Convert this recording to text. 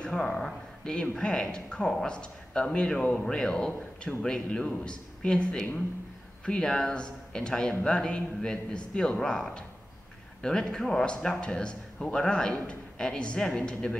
Car, the impact caused a metal rail to break loose, piercing Frida's entire body with the steel rod. The Red Cross doctors who arrived and examined the